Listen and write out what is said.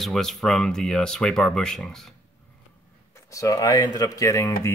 Was from the Swaybar bushings. So I ended up getting the